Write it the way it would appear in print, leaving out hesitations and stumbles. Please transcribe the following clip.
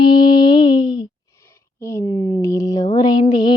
என்னில் உறைந்திடுமே.